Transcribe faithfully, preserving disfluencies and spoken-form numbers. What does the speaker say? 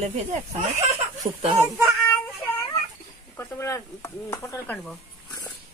ভেজে একসঙ্গে শুকতে হবে। কতগুলো পটল কাটবো?